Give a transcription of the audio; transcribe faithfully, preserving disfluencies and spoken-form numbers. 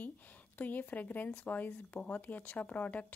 तो ये fragrance wise बहुत ही अच्छा प्रोडक्ट।